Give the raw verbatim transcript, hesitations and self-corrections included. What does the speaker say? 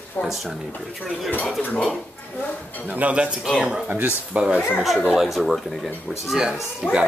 That's John Napier. What are you trying to do? Is that the remote? No. No, that's a camera. I'm just, by the way, I just want to make sure the legs are working again, which is Yeah. nice. You got